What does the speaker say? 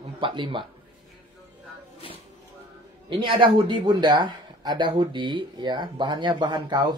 45. Ini ada hoodie Bunda, ada hoodie ya, bahannya bahan kaos.